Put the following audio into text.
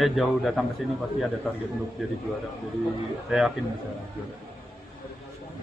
Saya jauh datang ke sini pasti ada target untuk jadi juara, jadi saya yakin bisa juara.